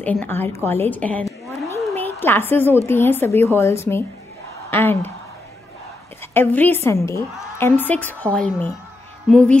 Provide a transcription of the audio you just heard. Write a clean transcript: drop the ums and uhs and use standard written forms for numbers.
In our college and morning में classes होती हैं सभी हॉल्स में and every Sunday M6 hall में मूवी।